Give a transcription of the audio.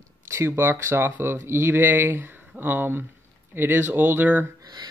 $2 off of eBay. It is older.